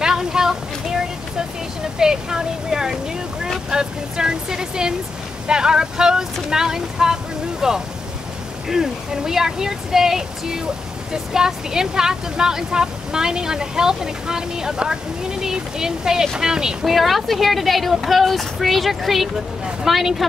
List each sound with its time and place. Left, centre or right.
0.0 s a sound: centre
2.0 s speech: centre
16.8 s speech: centre